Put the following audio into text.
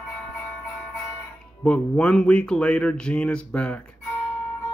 But 1 week later, Gene is back.